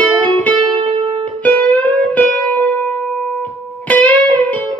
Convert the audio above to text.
(no speech)